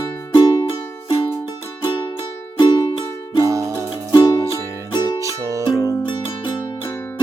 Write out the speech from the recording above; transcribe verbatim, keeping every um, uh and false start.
낮의 해처럼.